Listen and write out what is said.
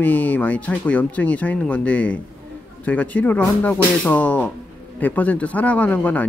많이 차 있고 염증이 차 있는 건데, 저희가 치료를 한다고 해서 100% 살아가는 건 아니에요.